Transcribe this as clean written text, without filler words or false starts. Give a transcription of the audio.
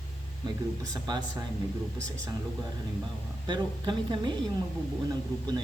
May grupo sa Pasay, may grupo sa isang lugar halimbawa. Pero kami-kami yung magbubuo ng grupo na.